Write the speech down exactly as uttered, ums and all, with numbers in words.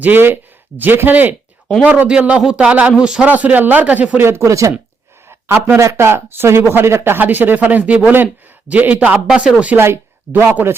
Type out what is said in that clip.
যে যেখানে ওমর রদিয়াল্লাহু তাআলা আনহু সরাসরি আল্লাহর কাছে ফরিয়াদ করেছেন, আপনারা একটা সহিহ বুখারীর একটা হাদিসের রেফারেন্স দিয়ে বলেন যে এই তো আব্বাসের ওসিলায় দোয়া করেছে।